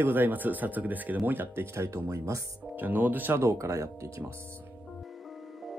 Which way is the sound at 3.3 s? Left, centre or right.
Right.